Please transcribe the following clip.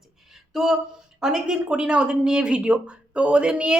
তো অনেক দিন করি না ওদের নিয়ে ভিডিও, তো ওদের নিয়ে।